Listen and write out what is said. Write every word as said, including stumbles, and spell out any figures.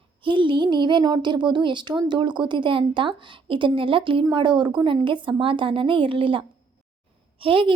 ಇಲ್ಲಿ ನೀವೇ ನೋಡ್ತಿರ್ಬೋದು ಎಷ್ಟೊಂದು ಧೂಳು ಕೂತಿದೆ ಅಂತ. ಇದನ್ನೆಲ್ಲ ಕ್ಲೀನ್ ಮಾಡೋವರೆಗೂ ನನಗೆ ಸಮಾಧಾನನೇ ಇರಲಿಲ್ಲ. ಹೇಗೆ.